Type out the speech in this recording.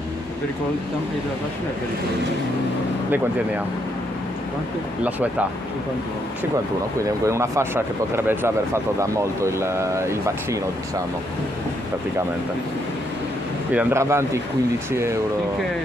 Il vaccino è pericolosissimo. Lei quanti anni ha? Quanti? La sua età? 51. 51, quindi è una fascia che potrebbe già aver fatto da molto il vaccino, diciamo, praticamente. Quindi andrà avanti 15 euro. Finché